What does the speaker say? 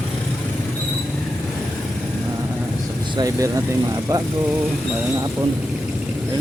Mga subscriber natin, mga bago, mga hapon.